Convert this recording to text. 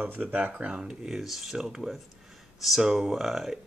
Of the background is filled with. So